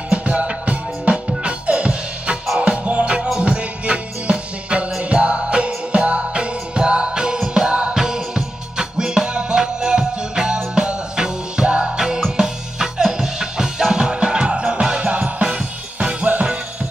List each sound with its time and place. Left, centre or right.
0.1 s music: right
7.9 s music: centre
12.4 s music: centre
15.0 s music: right